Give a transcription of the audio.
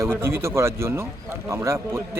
উজ্জীবিত করার জন্য আমরা প্রত্যেক।